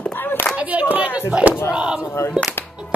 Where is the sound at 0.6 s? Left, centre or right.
Right.